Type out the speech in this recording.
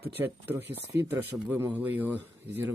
Почати трохи з фільтра, щоб ви могли його зірвати.